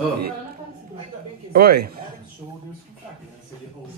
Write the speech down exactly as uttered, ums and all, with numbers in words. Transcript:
Oi.